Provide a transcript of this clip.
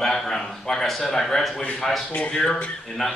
Background. Like I said, I graduated high school here in